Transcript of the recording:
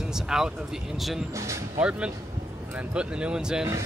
Out of the engine compartment and then putting the new ones in.